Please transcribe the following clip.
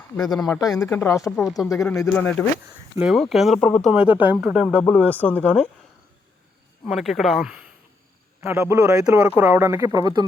లేదనమాట. ఎందుకంటే రాష్ట్ర ప్రభుత్వం దగ్గర నిధులు అనేటివి లేవు. కేంద్ర ప్రభుత్వం అయితే time to time డబ్బులు వేస్తుంది, కానీ మనకి ఇక్కడ ఆ డబ్బులు రైతుల వరకు రావడానికి ప్రభుత్వం.